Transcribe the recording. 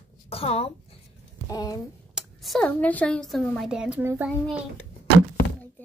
Calm. And so I'm going to show you some of my dance moves I made. Like this.